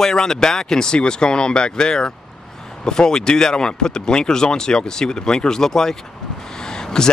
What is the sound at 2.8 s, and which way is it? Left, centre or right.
Speech, centre.